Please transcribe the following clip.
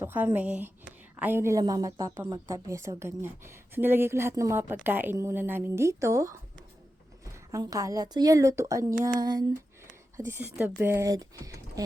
Ito kami. Ayaw nila mama at papa magtabi. So, ganyan. So, nilagay ko lahat ng mga pagkain muna namin dito. Ang kalat. So, yan, lutuan yan. So, this is the bed.